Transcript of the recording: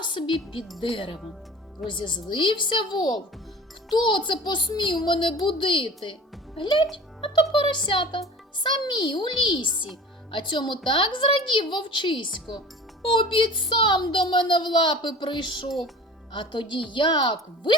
Собі під деревом. Розізлився вовк. Хто це посмів мене будити? Глядь, а то поросята самі у лісі. А цьому так зрадів вовчисько. Обід сам до мене в лапи прийшов. А тоді як